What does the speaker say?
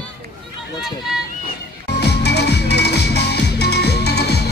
(no speech)